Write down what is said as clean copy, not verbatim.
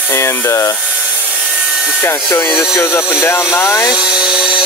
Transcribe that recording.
And just kind of showing you this goes up and down nice.